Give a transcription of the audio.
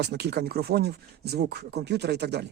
Кілька мікрофонів, звук комп'ютера і так далі.